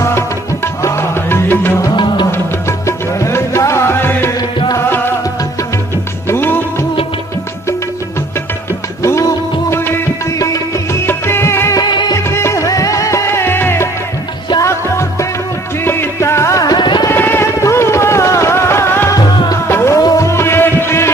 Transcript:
आएगा रह जाएगा। धूप इतनी तेज है, शाखों से उठता है धुआं।